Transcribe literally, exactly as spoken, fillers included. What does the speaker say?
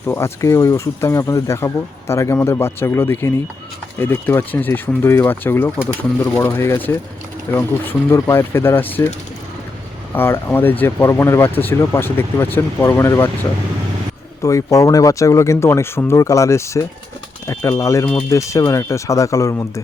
তো আজকে ওই ওষুধটা আমি আপনাদের দেখাবো। তার আগে আমাদের বাচ্চাগুলো দেখিয়ে নিই। এই দেখতে পাচ্ছেন সেই সুন্দরীর বাচ্চাগুলো কত সুন্দর বড় হয়ে গেছে এবং খুব সুন্দর পায়ের ফেদার আসছে। আর আমাদের যে পরবনের বাচ্চা ছিল পাশে দেখতে পাচ্ছেন পরবনের বাচ্চা। তো এই পরবনের বাচ্চাগুলো কিন্তু অনেক সুন্দর কালার এসছে, একটা লালের মধ্যে এসছে এবং একটা সাদা কালোর মধ্যে।